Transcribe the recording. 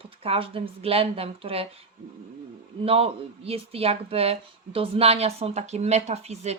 Pod każdym względem, które no, jest jakby, doznania są takie metafizyczne.